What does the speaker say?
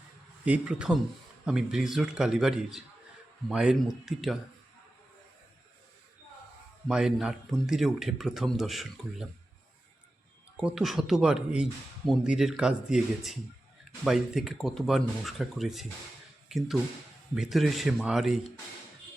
এই প্রথম আমি ব্রিজ রোড কালীবাড়ির মায়ের মূর্তিটা মায়ের নাট মন্দিরে উঠে প্রথম দর্শন করলাম। কত শতবার এই মন্দিরের কাছ দিয়ে গেছি, বাইরে থেকে কতবার নমস্কার করেছি, কিন্তু ভেতরে এসে মার এই